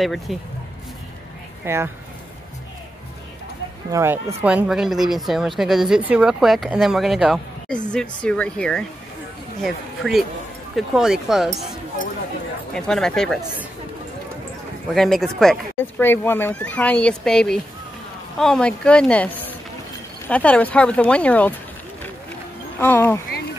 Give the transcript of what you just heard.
Flavored tea. Yeah. All right, this one, we're going to be leaving soon. We're just going to go to Zootzu real quick, and then we're going to go. This is Zootzu right here. They have pretty good quality clothes. It's one of my favorites. We're going to make this quick. This brave woman with the tiniest baby. Oh my goodness. I thought it was hard with the 1-year-old. Oh.